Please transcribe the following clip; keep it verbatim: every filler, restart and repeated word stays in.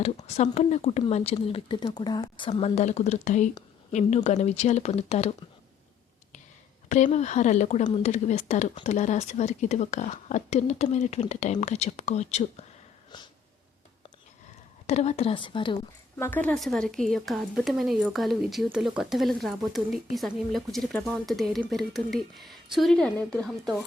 సంపన్న కుటుంబానికి చెందిన వ్యక్తితో కూడా సంబంధాలు కుదురుతాయి. ఎన్నో ఘన విజయాలు పొందుతారు. ప్రేమ వ్యవహారాల్లో కూడా ముందడుగు వేస్తారు. తులారాశి వారికి ఇది ఒక అత్యున్నతమైనటువంటి టైంగా చెప్పుకోవచ్చు. తర్వాత రాశివారు మకర రాశి వారికి ఈ యొక్క అద్భుతమైన యోగాలు ఈ జీవితంలో కొత్త వెలుగు రాబోతుంది. ఈ సమయంలో కుజుడి ప్రభావంతో ధైర్యం పెరుగుతుంది. సూర్యుడి అనుగ్రహంతో.